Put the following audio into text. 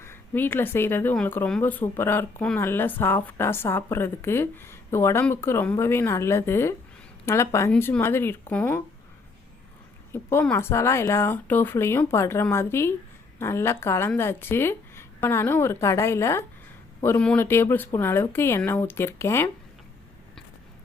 வீட்டில் செய்கிறது உங்களுக்கு ரொம்ப சூப்பராக இருக்கும். நல்லா சாஃப்டாக சாப்பிட்றதுக்கு இது உடம்புக்கு ரொம்பவே நல்லது. நல்லா பஞ்சு மாதிரி இருக்கும். இப்போது மசாலா எல்லா டோஃப்லேயும் படுற மாதிரி நல்லா கலந்தாச்சு. இப்போ நான் ஒரு கடாயில் ஒரு 3 டேபிள் ஸ்பூன் அளவுக்கு எண்ணெய் ஊற்றிருக்கேன்.